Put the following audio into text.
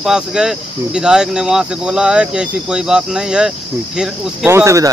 पास गए, विधायक ने वहाँ से बोला है कि ऐसी कोई बात नहीं है। फिर उसके कौन से विधायक?